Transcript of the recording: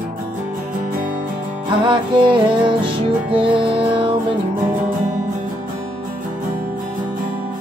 I can't shoot them anymore.